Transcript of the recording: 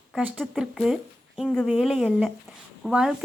கஷ்டத்திற்கு இங்கு வேலையல்ல. வாழ்க்கை.